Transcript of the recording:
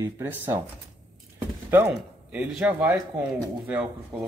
pressão. Então, ele já vai com o velcro colocado.